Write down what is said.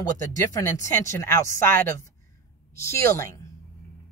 With a different intention outside of healing.